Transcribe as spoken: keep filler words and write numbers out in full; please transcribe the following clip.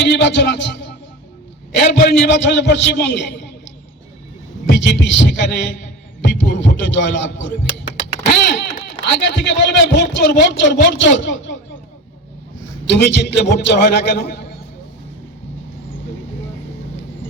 নির্বাচন আছে, এরপরে নির্বাচন আছে পশ্চিমবঙ্গে, বিজেপি সেখানে বিপুল ভোটে জয়লাভ করবে। হ্যাঁ, আগে থেকে বলবে ভোট চোর, ভোট চোর, ভোট চোর। তুমি জিতলে ভোট চোর হয় না কেন?